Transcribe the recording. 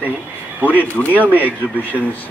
हैं। पूरी दुनिया में एग्जीबिशंस।